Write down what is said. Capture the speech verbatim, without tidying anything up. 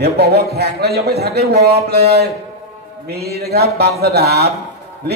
เดี๋ยวบอกว่าแข่งแล้วยังไม่ทันได้วอร์มเลย มีนะครับบางสนาม